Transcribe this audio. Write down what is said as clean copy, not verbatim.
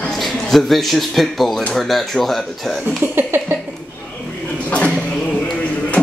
The vicious pit bull in her natural habitat.